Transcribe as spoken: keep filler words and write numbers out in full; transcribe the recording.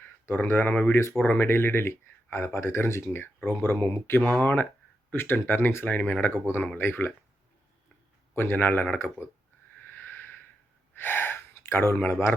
தொடர்ந்து தான் நம்ம வீடியோஸ் போடுறோமே டெய்லி டெய்லி, அதை பார்த்து தெரிஞ்சுக்கிங்க. ரொம்ப ரொம்ப முக்கியமான ட்விஸ்ட் அண்ட் டர்னிங்ஸ்லாம் இனிமேல் நடக்க போகுது நம்ம லைஃப்பில், கொஞ்ச நாளில் நடக்க போகுது. கடவுள் மேலே பாரத்தை.